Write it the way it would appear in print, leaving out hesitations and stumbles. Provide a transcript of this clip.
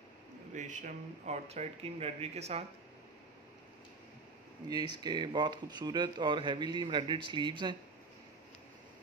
रेशम और थ्रेड की एम्ब्रॉयडरी के साथ। ये इसके बहुत खूबसूरत और heavily embroidered sleeves हैं।